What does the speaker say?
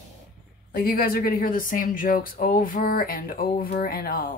Like, you guys are gonna hear the same jokes over and over and